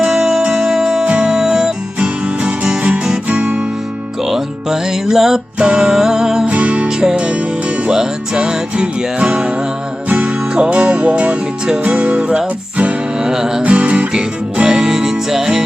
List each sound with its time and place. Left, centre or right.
0.0 s music: centre
1.0 s music: right
1.4 s music: centre
2.0 s guitar: right
4.2 s music: centre
5.5 s music: right
6.4 s music: right
13.1 s music: centre
13.7 s music: right
14.1 s music: centre